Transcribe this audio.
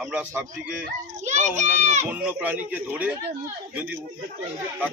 আমরা সাপটিকে বা অন্যান্য বন্য প্রাণীকে ধরে যদি তাকে।